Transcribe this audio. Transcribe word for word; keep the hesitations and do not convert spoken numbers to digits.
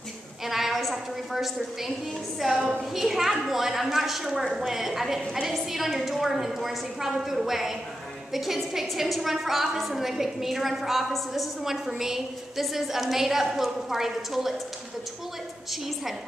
And I always have to reverse their thinking. So he had one. I'm not sure where it went. I didn't, I didn't see it on your door, Henthorne, so he probably threw it away. The kids picked him to run for office, and they picked me to run for office. So this is the one for me. This is a made-up political party, the Toilet, the Toilet Cheesehead